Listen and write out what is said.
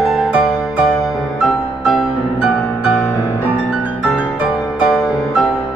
(no speech)